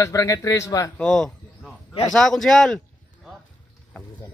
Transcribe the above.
Barangay 3 ba? Oh. Asa konsehal?